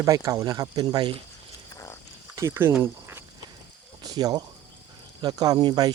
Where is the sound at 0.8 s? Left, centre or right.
Right.